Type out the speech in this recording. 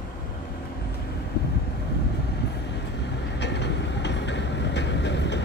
(no speech)